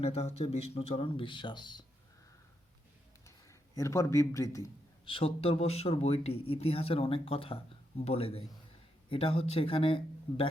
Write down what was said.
নেতা হচ্ছে বিষ্ণুচরণ বিশ্বাস। এরপর বিবৃতি। 70 বৎসর বইটি ইতিহাসের অনেক কথা বলে দেয়। এটা হচ্ছে এখানে।